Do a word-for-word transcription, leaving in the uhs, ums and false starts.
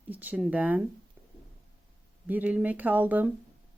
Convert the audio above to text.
İçinden bir ilmek aldım.